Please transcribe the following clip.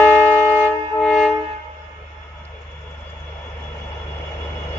(no speech)